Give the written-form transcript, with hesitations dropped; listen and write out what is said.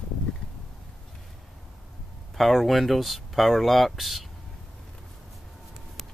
Power windows, power locks.